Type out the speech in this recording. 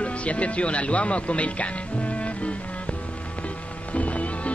Si affeziona all'uomo come il cane.